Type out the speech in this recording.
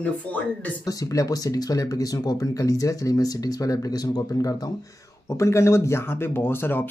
Phone display. Simply आपको settings वाले application को ओपन कर लीजिएगा। चलिए मैं सेटिंग्स वाले एप्लीकेशन को ओपन करता हूँ। ओपन करने के बाद यहाँ पे बहुत सारे ऑप्शन।